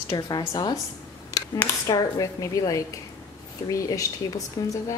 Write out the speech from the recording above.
Stir fry sauce. I'm gonna start with maybe like 3-ish tablespoons of that.